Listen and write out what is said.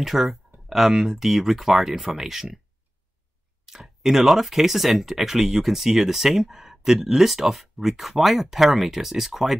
Enter the required information. In a lot of cases, and actually you can see here the same, the list of required parameters is quite